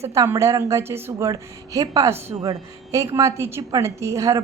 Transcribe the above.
तांबड्या रंगाचे सुगड हे 5 सुगड, एक मातीची पणती.